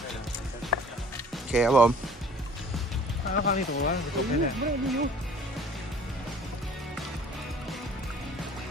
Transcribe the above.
โอเคครับผม ฟังนี่ตัวว่าจบแน่